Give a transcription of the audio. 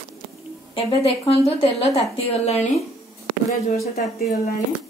ଏବେ ଦେଖନ୍ତୁ, ତେଲ ତାତିଗଲାଣି, ପୁରା ଜୋରସେ ତାତିଗଲାଣି।